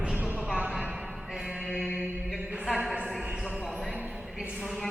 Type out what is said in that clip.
Przygotowany jakby zakres tej izofony, więc można